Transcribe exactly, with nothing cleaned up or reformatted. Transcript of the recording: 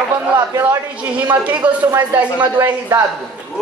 Vamos lá, pela ordem de rima, quem gostou mais da rima do R W?